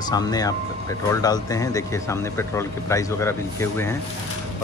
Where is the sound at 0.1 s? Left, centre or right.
Centre.